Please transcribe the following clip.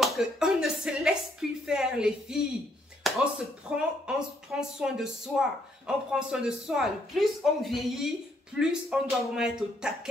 On ne se laisse plus faire, les filles. On prend soin de soi. On prend soin de soi. Plus on vieillit, plus on doit vraiment être au taquet.